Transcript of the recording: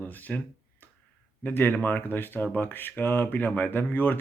için. Ne diyelim arkadaşlar, başka bilemedim.